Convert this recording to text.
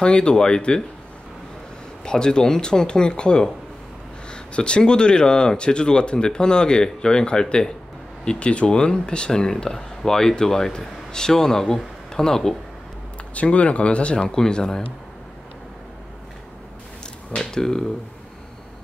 상의도 wide, 바지도 엄청 통이 커요. 그래서 친구들이랑 제주도 같은데 편하게 여행 갈 때 입기 좋은 패션입니다. Wide wide, 시원하고 편하고. 친구들이랑 가면 사실 안 꾸미잖아요. Wide.